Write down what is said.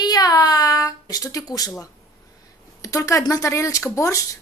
Я. Что ты кушала? Только одна тарелочка борщ?